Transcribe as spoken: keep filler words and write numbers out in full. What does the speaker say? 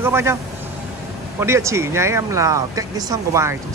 Các bác nhá. Còn địa chỉ nhà em là ở cạnh cái xăng của bài.